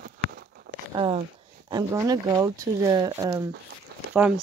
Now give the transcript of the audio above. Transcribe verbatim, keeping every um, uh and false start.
Um, I'm gonna go to the um, pharmacy.